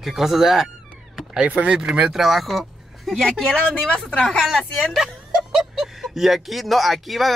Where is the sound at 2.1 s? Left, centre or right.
Centre.